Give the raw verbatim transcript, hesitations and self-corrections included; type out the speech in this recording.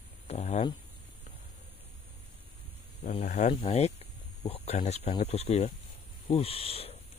Tahan. Perlahan naik. Uh, ganas banget bosku ya. Us.